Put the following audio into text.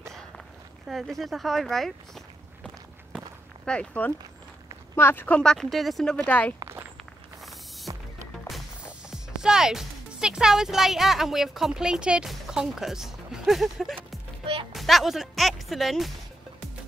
So this is the high ropes. Very fun. Might have to come back and do this another day. So, 6 hours later and we have completed Conkers. That was an excellent